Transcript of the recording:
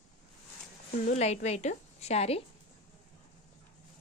Full light weight sari.